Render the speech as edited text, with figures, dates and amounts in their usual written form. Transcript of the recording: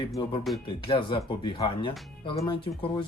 Потрібно обробити для запобігання елементів корозії.